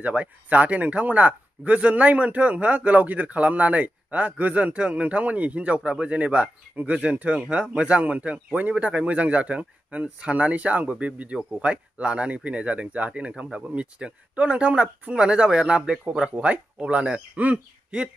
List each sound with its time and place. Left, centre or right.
0.0 s speech: right